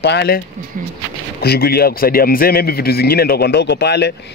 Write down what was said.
Pale kushughulia kusaidia mzee, maybe vitu zingine ndogo ndogo pale.